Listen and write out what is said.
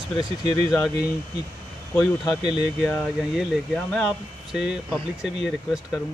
Conspiracy theories आ गई कि कोई उठा के ले गया या ये ले गया। मैं आपसे पब्लिक से भी ये रिक्वेस्ट करूँगा।